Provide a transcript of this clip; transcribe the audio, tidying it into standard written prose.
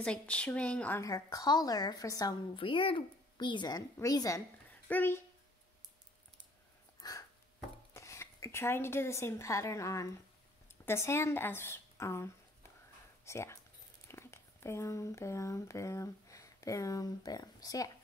Like chewing on her collar for some weird reason. Ruby. We're trying to do the same pattern on this hand as, so yeah. Like boom, boom, boom, boom, boom. So yeah.